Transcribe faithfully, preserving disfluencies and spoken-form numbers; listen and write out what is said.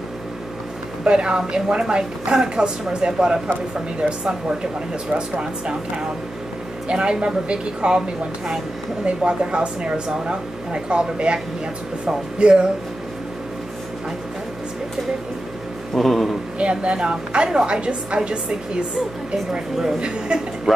But um, in one of my customers that bought a puppy from me, their son worked at one of his restaurants downtown. And I remember Vicki called me one time when they bought their house in Arizona, and I called her back, and he answered the phone. Yeah. I, I speak to Vicki. And then um, I don't know. I just I just think he's ignorant and rude.